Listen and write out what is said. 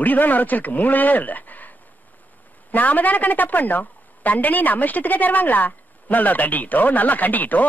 முடிதான் அரைச்சிருக்கு, மூளையே இல்ல. நாம தானே கண்ணு தப்பு பண்ணோம். தண்டனை நம்ம இஷ்டத்துக்கே தருவாங்களா? நல்லா தண்டிக்கிட்டோம், நல்லா கண்டிக்கிட்டோம்.